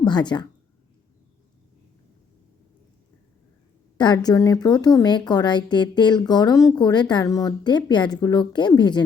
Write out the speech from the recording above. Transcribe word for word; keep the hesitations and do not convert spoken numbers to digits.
ভাজা। তার জন্যে প্রথমে কড়াইতে তেল গরম করে তার মধ্যে পেঁয়াজগুলোকে ভেজে।